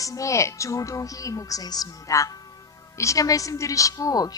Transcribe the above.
말씀의 조도희 목사였습니다. 이 시간 말씀 들으시고.